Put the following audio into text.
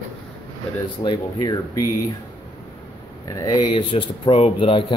that is labeled here B, and A is just a probe that I